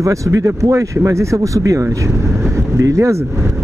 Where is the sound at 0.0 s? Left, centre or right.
Right.